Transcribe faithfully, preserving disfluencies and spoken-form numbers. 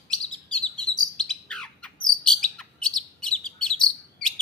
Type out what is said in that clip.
(no speech)